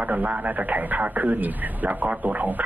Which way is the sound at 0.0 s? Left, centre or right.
Right.